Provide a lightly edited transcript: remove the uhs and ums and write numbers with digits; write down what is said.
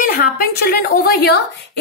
Will happen, children, over here?